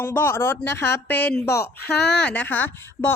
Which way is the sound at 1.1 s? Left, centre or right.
Left.